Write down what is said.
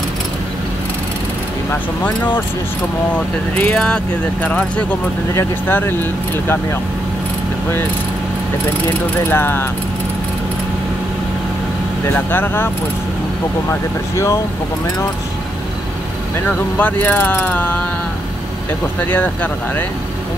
Y más o menos es como tendría que descargarse, como tendría que estar el camión. Después, dependiendo de la carga, pues un poco más de presión, un poco menos, menos de un bar ya te costaría descargar, ¿eh?